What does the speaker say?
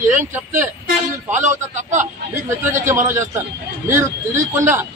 ఏం చెప్తే అది మీరు ఫాలో అవుతారు తప్ప మీకు వ్యతిరేకించే మనం చేస్తారు. మీరు తెలియకుండా.